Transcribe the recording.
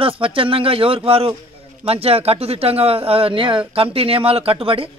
స్వచ్ఛందంగా ఎవరికి వారు మంచిగా కట్టుదిట్టంగా కమిటీ నియమాలు కట్టుబడి.